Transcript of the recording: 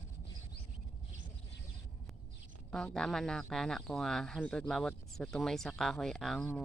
Oh, tama na kay anak ko nga hantod maabot sa tumoy sa kahoy ang.